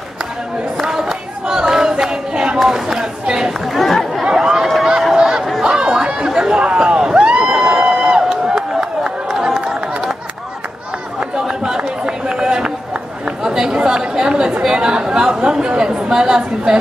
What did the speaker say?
But a moose always swallows and camels just spit. Oh, I think they're wow. Well, thank you, Father Campbell. It's been about 1 weekend since my last confession.